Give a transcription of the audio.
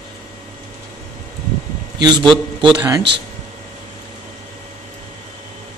Use both hands.